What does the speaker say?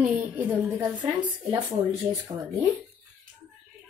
ఇది ఉంది కదా ఫ్రెండ్స్, ఇలా ఫోల్డ్ చేసుకోవాలి.